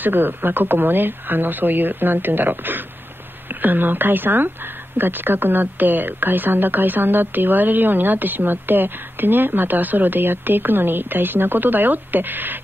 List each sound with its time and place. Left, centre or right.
0.0 s a woman's voice: right